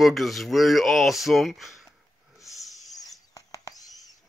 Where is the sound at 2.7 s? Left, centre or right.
Left.